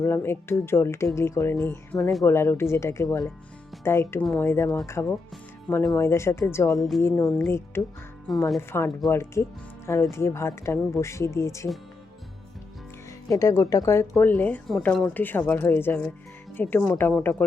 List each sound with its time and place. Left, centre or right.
0.0 s speech: centre
13.2 s speech: centre